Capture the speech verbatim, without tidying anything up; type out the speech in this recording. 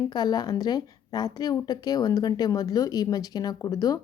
ಸಾಯಂಕಾಲ ಅಂದರೆ ರಾತ್ರಿ ಊಟಕ್ಕೆ ಒಂದು ಗಂಟೆ ಮೊದಲು ಈ ಮಜ್ಜಿಗೆನ ಕುಡಿದು.